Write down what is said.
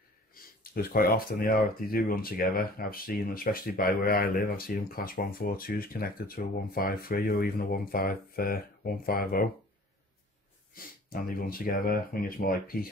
Because quite often they do run together. I've seen, especially by where I live, I've seen class 142s connected to a 153 or even a 150, and they run together. I think it's more like peak